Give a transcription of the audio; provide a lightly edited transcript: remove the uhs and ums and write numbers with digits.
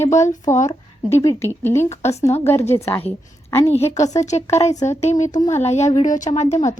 Enable for DBT link असणं गरजेचं आहे. आणि हे कसं चेक करायचं ते मी तुम्हाला या व्हिडिओच्या माध्यमातून.